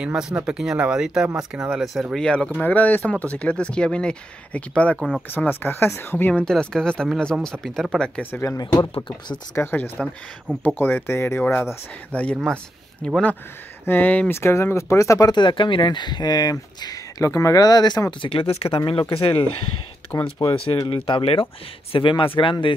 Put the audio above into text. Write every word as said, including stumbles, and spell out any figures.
Más una pequeña lavadita, más que nada le serviría. Lo que me agrada de esta motocicleta es que ya viene equipada con lo que son las cajas. Obviamente las cajas también las vamos a pintar para que se vean mejor, porque pues estas cajas ya están un poco deterioradas de ahí en más. Y bueno, eh, mis queridos amigos, por esta parte de acá, miren, eh, lo que me agrada de esta motocicleta es que también lo que es el, ¿cómo les puedo decir? El tablero se ve más grande.